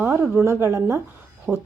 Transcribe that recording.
ಋಣಗಳನ್ನು.